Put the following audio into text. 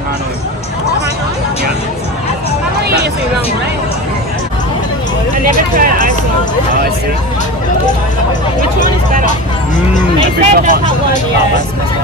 Hanoi. Yeah. Hanoi is long, right? I never tried ice one. Oh, I see. Which one is better? They said the hot one, yeah.